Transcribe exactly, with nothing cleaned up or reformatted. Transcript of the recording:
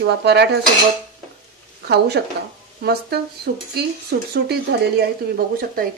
किंवा पराठ्यासोबत खाऊ शकता. मस्त सुकी सुटसुटीत झालेली आहे, तुम्ही बघू शकता इथे.